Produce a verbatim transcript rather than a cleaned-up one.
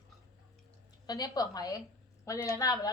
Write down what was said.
ตอนนี้เปลือกหอยมันเรนาหมดแล้ว